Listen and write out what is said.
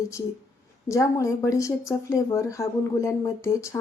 ज्यामुळे बडीशेपचा फ्लेवर हा गुलगुल्यांमध्ये छान.